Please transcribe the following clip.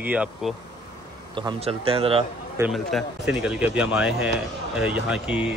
आपको। तो हम चलते हैं ज़रा, फिर मिलते हैं। से निकल के अभी हम आए हैं यहाँ की।